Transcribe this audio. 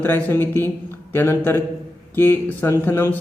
राय समिती, त्यानंतर के संथनम.